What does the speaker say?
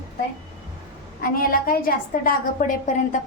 आणि याला काही जास्त डाग पडेपर्यंत.